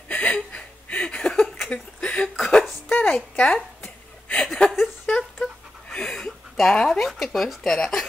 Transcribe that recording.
こうしたらいかんって。ちょっとダメって、こうしたら。